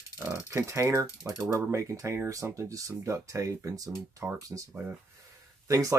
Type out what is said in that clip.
Container, like a Rubbermaid container or something, just some duct tape and some tarps and stuff like that. Things